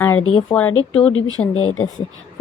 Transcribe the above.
আর এদিকে পড়াটা একটু রিভিশন দিয়ে দিতেছে।